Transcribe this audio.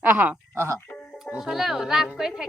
আহা। আহা। আসলে রাগ করে।